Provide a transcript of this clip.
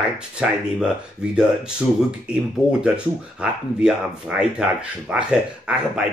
Marktteilnehmer wieder zurück im Boot. Dazu hatten wir am Freitag schwache Arbeits